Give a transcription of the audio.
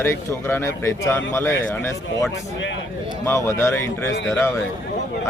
દરેક છોકરાને પ્રોત્સાહન મળે અને સ્પોર્ટ્સમાં વધારે ઇન્ટરેસ્ટ ધરાવે.